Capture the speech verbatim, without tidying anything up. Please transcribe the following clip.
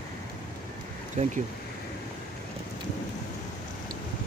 Thank you.